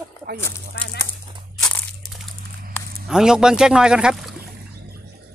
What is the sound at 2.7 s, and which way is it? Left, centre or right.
Speech, centre.